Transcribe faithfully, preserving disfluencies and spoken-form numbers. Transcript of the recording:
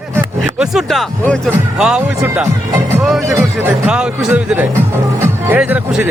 ওই সুটটা, হ্যাঁ ওই সুটটা, ওই যে খুশি। হ্যাঁ ওই খুশি, ওই যেটা, এই যেটা খুশি।